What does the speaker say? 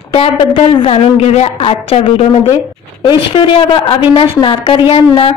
त्याबद्दल जाणून घेऊया आजच्या व्हिडिओमध्ये. ऐश्वर्या व अविनाश नारकर यांना.